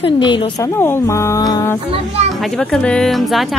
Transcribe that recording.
Değil, o sana olmaz. Hadi bakalım. Zaten.